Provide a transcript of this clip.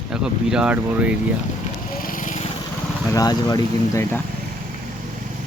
দেখো বিরাট বড় এরিয়া, রাজবাড়ি কিন্তু এটা।